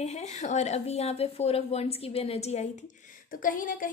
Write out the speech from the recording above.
हैं। और अभी यहाँ पे 4 ऑफ वॉन्ड्स की भी एनर्जी आई थी, तो कहीं ना कहीं।